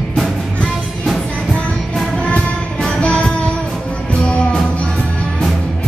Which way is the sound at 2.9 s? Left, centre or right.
Left.